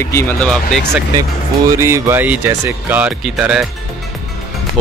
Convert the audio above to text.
की मतलब आप देख सकते हैं पूरी भाई जैसे कार की तरह।